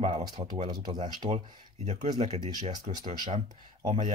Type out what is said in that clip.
Választható el az utazástól, így a közlekedési eszköztől sem, amely.